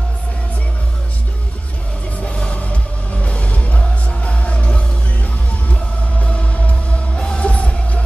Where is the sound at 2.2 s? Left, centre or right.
Left.